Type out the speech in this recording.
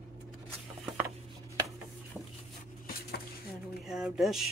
And we have the